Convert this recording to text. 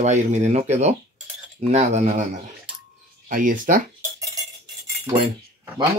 Va a ir, miren, no quedó nada, nada, nada. Ahí está. Bueno, vamos.